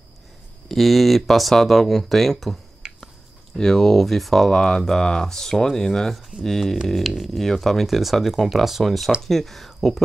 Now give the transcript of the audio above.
E passado algum tempo, eu ouvi falar da Sony, né? E eu estava interessado em comprar a Sony. Só que o